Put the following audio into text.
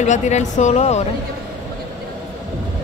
Él va a tirar solo ahora.